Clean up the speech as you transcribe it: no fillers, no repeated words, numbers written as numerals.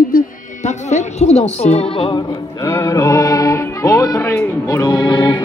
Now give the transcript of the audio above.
Parfaite pour danser. Au bord de l'eau, au trémolo.